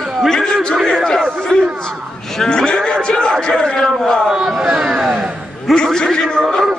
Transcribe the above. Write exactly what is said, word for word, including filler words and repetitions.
We need to intercede. Kunyengetera kereke yaMwari. Rudzikinuro.